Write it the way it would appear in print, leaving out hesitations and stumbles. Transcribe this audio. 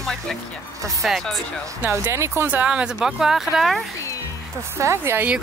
Mooi plekje. Perfect. Sowieso. Nou, Danny komt aan met de bakwagen daar. Perfect. Ja, hier.